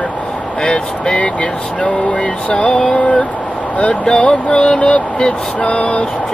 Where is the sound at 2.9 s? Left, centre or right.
Left.